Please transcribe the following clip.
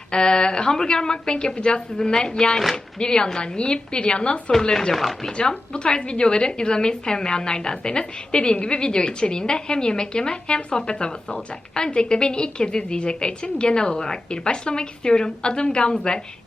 Hamburger mukbang yapacağız sizinle. Yani bir yandan yiyip bir yandan soruları cevaplayacağım. Bu tarz videoları izlemeyi sevmeyenlerdenseniz dediğim gibi video içeriğinde hem yemek yeme hem sohbet havası olacak. Öncelikle beni ilk kez izleyecekler için genel olarak bir başlamak istiyorum. Adım Gamze.